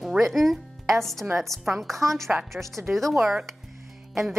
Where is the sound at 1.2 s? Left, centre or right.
Right.